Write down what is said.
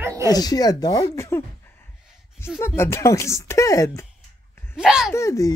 Is she a dog? It's not a dog, it's Ted. Teddy.